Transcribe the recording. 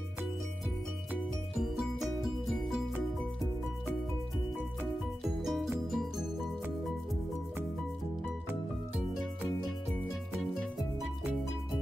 (no speech)